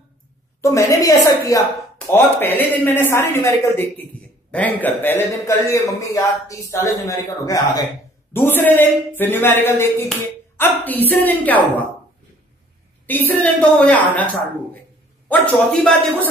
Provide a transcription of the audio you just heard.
तो मैंने भी ऐसा किया और पहले दिन मैंने सारे न्यूमेरिकल देख के किए, भयंकर। पहले दिन कर लिए मम्मी यार 30-40 न्यूमेरिकल हो गए, आ गए। दूसरे दिन फिर न्यूमेरिकल देख के किए। अब तीसरे दिन क्या हुआ, तीसरे दिन तो मुझे आना चालू हो गए। और चौथी बात देखो।